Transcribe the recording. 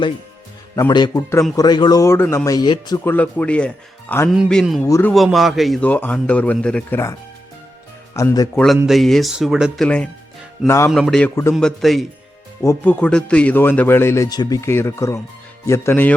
நம்முடைய குற்றம் குறைகளோடு நம்மை ஏற்றுக்கொள்ளக்கூடிய அன்பின் உருவமாக இதோ ஆண்டவர் வந்திருக்கிறார். அந்த குழந்தை இயேசுவிடத்திலே நாம் நம்முடைய குடும்பத்தை ஒப்பு கொடுத்து இதோ இந்த வேளையிலே ஜெபிக்க இருக்கிறோம். எத்தனையோ.